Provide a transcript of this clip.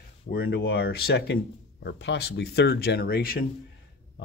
We're into our second or possibly third generation.